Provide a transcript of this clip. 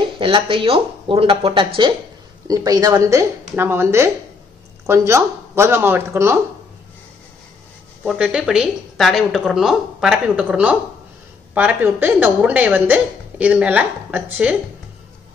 எல்லாத்தையும் உருண்டை போட்டாச்சு. இப்போ இதை வந்து நம்ம வந்து கொஞ்சம் கோதுமை மாவு எடுத்துக்கணும். போட்டுட்டு இப்படி தடை விட்டுக்கிறணும், பரப்பி விட்டுக்கிறணும். பரப்பி விட்டு இந்த உருண்டையை வந்து இது மேலே வச்சு.